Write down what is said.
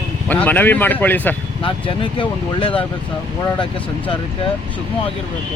ಒಂದು ಮನವಿ ಮಾಡ್ಕೊಳ್ಳಿ ಸರ್. ನಾಲ್ಕು ಜನಕ್ಕೆ ಒಂದು ಒಳ್ಳೇದಾಗಬೇಕು ಸರ್. ಓಡಾಡೋಕ್ಕೆ, ಸಂಚಾರಕ್ಕೆ ಸುಗಮವಾಗಿರಬೇಕು.